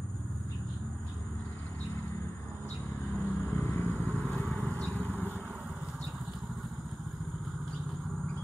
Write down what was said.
(no speech)